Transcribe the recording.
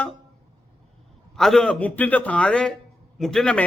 അത് മുട്ടിന്റെ താഴെ, മുട്ടിന്റെ.